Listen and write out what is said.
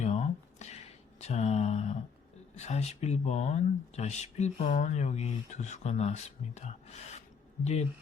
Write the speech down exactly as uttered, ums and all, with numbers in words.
자, 사십일 번, 자, 십일 번 여기 두 수가 나왔습니다. 이제.